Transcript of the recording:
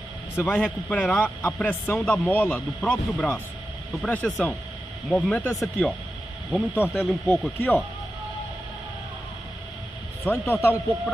Você vai recuperar a pressão da mola do próprio braço. Então presta atenção. O movimento é esse aqui, ó. Vamos entortar ele um pouco aqui, ó. Só entortar um pouco.